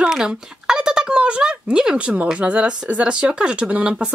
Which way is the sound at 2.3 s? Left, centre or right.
Centre.